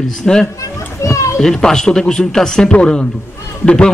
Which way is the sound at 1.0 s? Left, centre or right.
Left.